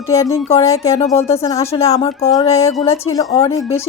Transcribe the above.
Trending কড়াই কেন বলতেছেন? আসলে আমার কড়াইগুলো ছিল অনেক বেশি।